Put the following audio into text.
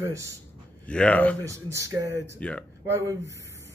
Yeah. Nervous and scared. Yeah. Like with.